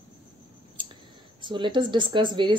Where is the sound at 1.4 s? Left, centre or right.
Centre.